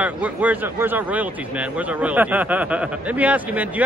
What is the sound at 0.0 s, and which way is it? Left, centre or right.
Speech, centre.